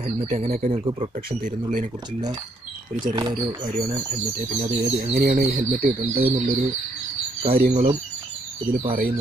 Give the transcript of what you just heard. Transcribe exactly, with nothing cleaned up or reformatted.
Helmet എങ്ങനെയൊക്കെ ഞങ്ങൾക്ക് protection തരുന്നുള്ളതിനെക്കുറിച്ചുള്ള ഒരു ചെറിയൊരു കാര്യമാണ് ഹെൽമെറ്റ്. പിന്നെ അത് ഏത് എങ്ങനെയാണ് ഈ ഹെൽമെറ്റ് ഇടേണ്ടത് എന്നുള്ളൊരു കാര്യങ്ങളും ഇതിൽ പറയുന്നു.